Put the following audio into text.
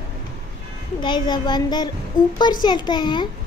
Guys अब अंदर ऊपर चलते हैं।